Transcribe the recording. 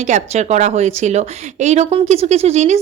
Capture করা হয়েছিল। এই রকম কিছু কিছু জিনিস।